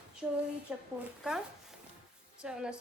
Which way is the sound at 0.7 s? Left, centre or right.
Centre.